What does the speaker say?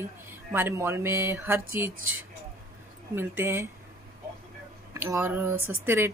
हमारे मॉल में हर चीज़ मिलते हैं और सस्ते रेट।